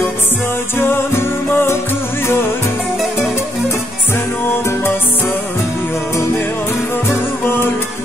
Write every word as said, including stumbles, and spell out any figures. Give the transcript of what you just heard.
Yoksa canıma kıyarım. Sen olmazsan ya ne anlamı var?